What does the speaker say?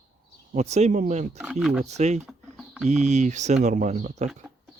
Оцей момент і оцей, і все нормально, так?